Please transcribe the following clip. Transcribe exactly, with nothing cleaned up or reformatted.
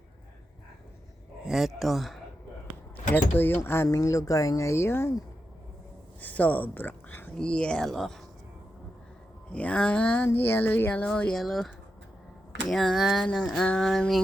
Eto. Eto yung aming lugar ngayon. Sobra. Yellow. Yan. Yellow, yellow, yellow. Yan ang aming.